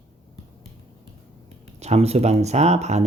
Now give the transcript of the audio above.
잠수반사,